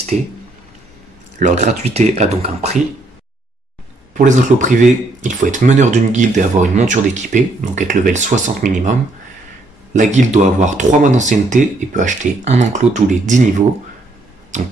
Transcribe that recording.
Leur gratuité a donc un prix. Pour les enclos privés, il faut être meneur d'une guilde et avoir une monture d'équipée, donc être level 60 minimum. La guilde doit avoir 3 mois d'ancienneté et peut acheter un enclos tous les 10 niveaux. Donc